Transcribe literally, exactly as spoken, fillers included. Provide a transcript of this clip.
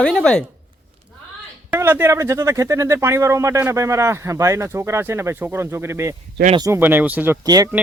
આવી ને ભાઈ, અત્યારે આપણે જતા હતા ખેતરની અંદર પાણી વારવા માટે અને ભાઈ મારા ભાઈના છોકરા છે ને ભાઈ, છોકરો ને છોકરી બે, તો એણે શું બનાવ્યું છે? જો કેક ને.